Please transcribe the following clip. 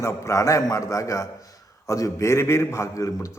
ನಾವು ಪ್ರಾಣಾಯಾಮ ಮಾಡಿದಾಗ ಅದು ಬೇರೆ ಬೇರೆ ಭಾಗಗಳಿಗೆ ಮುಟ್ತದೆ.